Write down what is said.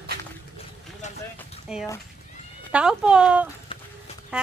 Ayo. Tao po.